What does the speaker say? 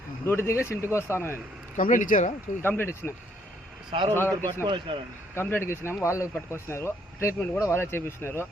Duty దిగేసి ఇంటికి వస్తాను నేను. కంప్లైంట్ ఇచ్చారా? కంప్లీట్ ఇచ్చినాం. సార్ వాళ్ళు పట్టుకొని వచ్చినారండి. కంప్లీట్కి ఇచ్చినాము, వాళ్ళు పట్టుకొచ్చినారు. ట్రీట్మెంట్ కూడా వాళ్ళే చేపించినారు.